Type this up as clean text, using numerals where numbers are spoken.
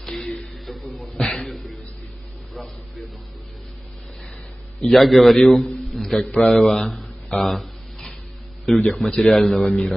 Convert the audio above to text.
И какой можно пример привести в рамках преданного служения? Я говорил, как правило, о людях материального мира.